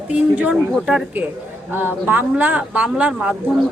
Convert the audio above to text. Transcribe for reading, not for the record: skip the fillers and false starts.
তিনজন ভোটারকে মামলার মাধ্যম।